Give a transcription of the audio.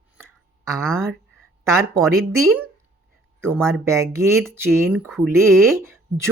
আর তার পরের দিন তোমার ব্যাগের চেন খুলে।